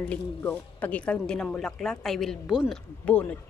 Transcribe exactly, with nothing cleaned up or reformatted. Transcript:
Linggo. Pag ikaw hindi namulaklak, I will bunot, bunot.